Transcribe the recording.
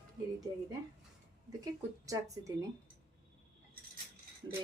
ಈ ರೀತಿಯಾಗಿದೆ. ಇದಕ್ಕೆ ಕುಚ್ಚಾಕ್ಸಿದ್ದೀನಿ. ಅಂದರೆ.